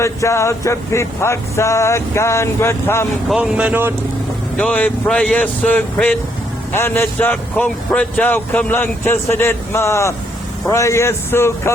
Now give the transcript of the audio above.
ระเจ้าจะพิพากษาการกระทำของมนุษย์ โดยพระเยซูคริสต์อาณาจักรของพระเจ้ากำลังจะเสด็จมา พระเยซูก